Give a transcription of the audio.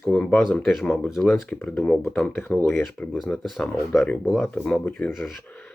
Базам теж, мабуть, Зеленський придумав, бо там технологія ж приблизно та сама ударів була, то, мабуть, він же ж.